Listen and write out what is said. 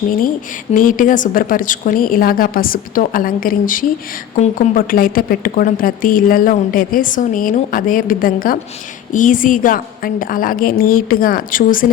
నీట్గా శుభ్రపరచుకొని ఇలాగా పసుపుతో అలంకరించి కుంకుమ బొట్లు అయితే పెట్టుకోవడం ప్రతి ఇళ్ళల్లో ఉండేదే. సో నేను అదే విధంగా ఈజీగా అండ్ అలాగే నీట్గా చూసిన.